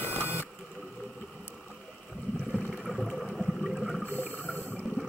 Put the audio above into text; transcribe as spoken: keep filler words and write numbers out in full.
(no speech)